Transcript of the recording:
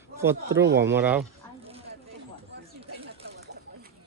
कत्रो भमरा हौ।